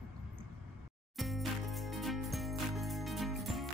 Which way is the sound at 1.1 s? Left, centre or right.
Centre.